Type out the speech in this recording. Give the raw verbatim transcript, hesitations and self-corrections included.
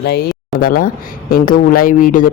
ಉಲಾಯಿ ದಾಲ ಎಂಕ್ ಉಲಾಯಿ ವೀಡಿಯೋ.